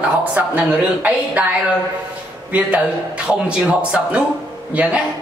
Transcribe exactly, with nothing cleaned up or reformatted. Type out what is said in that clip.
តែហុកសិបនឹងរឿងអីដែលវាទៅធំជាងហុកសិបនោះអញ្ចឹងណា។